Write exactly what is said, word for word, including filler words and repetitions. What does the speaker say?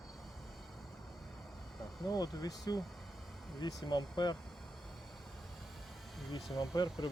Так, ну от висю вісім ампер. вісім ампер.